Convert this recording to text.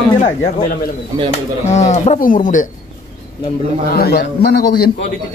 Ambil aja kok. Ambil barang. Berapa umurmu, Dek? 16. 16. Mana kau bikin?